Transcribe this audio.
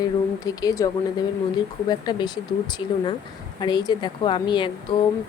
Room থেকে জগন্নাথ দেবের মন্দির খুব একটা বেশি দূর ছিল না। আর এই যে দেখো, আমি একদম